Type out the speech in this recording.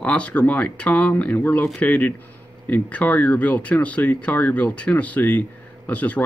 Oscar Mike Tom, and we're located in Collierville, Tennessee. Collierville, Tennessee. That's just right